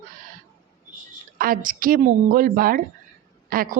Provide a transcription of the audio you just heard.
আজকে মঙ্গলবার, এখন।